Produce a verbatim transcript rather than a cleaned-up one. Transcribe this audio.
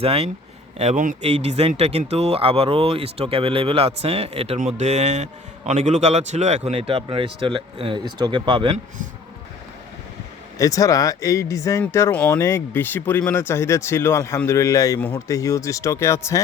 Design এবং এই ডিজাইনটা কিন্তু আবারও স্টক অ্যাভেলেবেল আছে। এটার মধ্যে অনেকগুলো কালার ছিল, এখন এটা আপনারা স্টকে পাবেন। এছাড়া এই ডিজাইনটার অনেক বেশি পরিমাণে চাহিদা ছিল, আলহামদুলিল্লাহ এই মুহূর্তে হিউজ স্টকে আছে।